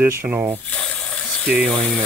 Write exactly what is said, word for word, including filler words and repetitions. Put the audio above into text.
Additional scaling.